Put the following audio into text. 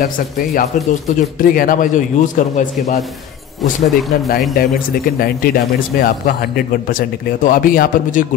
लग सकते हैं। या फिर दोस्तों जो ट्रिक है ना मैं जो यूज़ करूँगा इसके बाद, उसमें देखना 9 डायमंड से लेकर 90 डायमंड्स में आपका 101% निकलेगा। तो अभी यहाँ पर मुझे।